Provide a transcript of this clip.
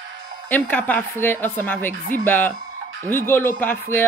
MK pa frè ansanm avèk Ziba, Rigolo pa frè.